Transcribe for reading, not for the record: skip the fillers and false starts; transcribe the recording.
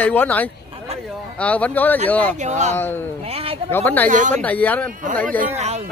Quên rồi. Bánh gói lá dừa. Rồi bánh này gì? Bánh này gì anh? Bánh này gì?